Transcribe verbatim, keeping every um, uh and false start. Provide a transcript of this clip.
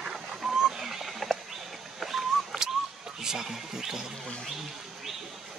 ទូរស័ព្ទគេកែវិញ។